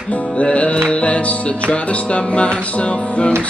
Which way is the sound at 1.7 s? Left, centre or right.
Left.